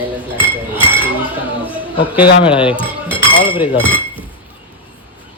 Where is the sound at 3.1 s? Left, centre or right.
Centre.